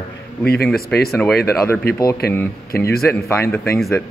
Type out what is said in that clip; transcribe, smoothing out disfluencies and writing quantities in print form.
Leaving the space in a way that other people can use it and find the things that